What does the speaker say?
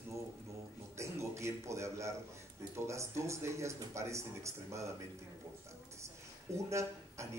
No tengo tiempo de hablar de todas. Dos de ellas me parecen extremadamente importantes. Una, a